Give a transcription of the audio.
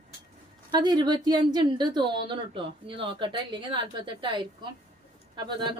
അത് 25 ഉണ്ട് തോന്നണം കേട്ടോ. ഇനി നോക്കട്ടെ, ഇല്ലെങ്കിൽ 48 ആയിരിക്കും. അപ്പൊ അതാ.